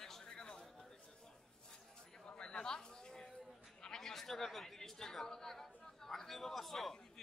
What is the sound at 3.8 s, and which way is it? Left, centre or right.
Chatter, centre.